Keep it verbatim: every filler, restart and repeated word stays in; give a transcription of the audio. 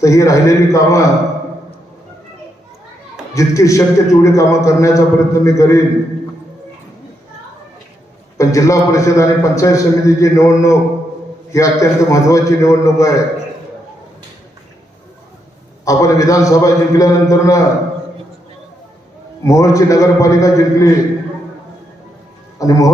तर ही राहिलेली कामं जितकी शक्य तेवढी कामं करण्याचा प्रयत्न मी करीन. पण जिल्हा परिषद आणि पंचायत समितीची निवडणूक ही अत्यंत महत्त्वाची निवडणूक आहे. आपण विधानसभा जिंकल्यानंतर ना मोहोळची नगरपालिका जिंकली आणि मोहोळ.